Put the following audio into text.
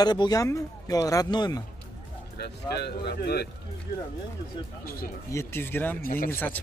Bo'lganmi yo родной mi? Краска родной. 700 gramm yengil sepib. 700 gramm yengil sachib.